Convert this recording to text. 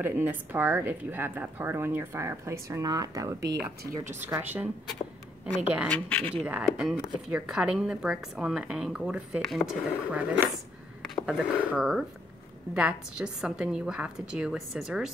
Put it in this part if you have that part on your fireplace or not. That would be up to your discretion. And again, you do that. And if you're cutting the bricks on the angle to fit into the crevice of the curve, that's just something you will have to do with scissors.